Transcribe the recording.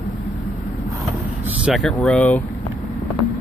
Second row.